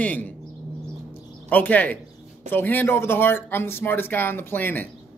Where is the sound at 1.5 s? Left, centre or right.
Left.